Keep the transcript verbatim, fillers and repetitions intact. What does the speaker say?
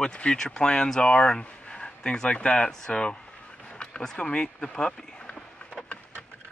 What the future plans are and things like that. So let's go meet the puppy.